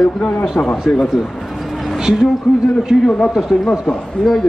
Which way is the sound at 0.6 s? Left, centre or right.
Left.